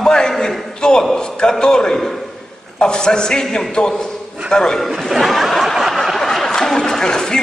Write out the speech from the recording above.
Комбайне тот, который, а в соседнем тот второй. В куртках.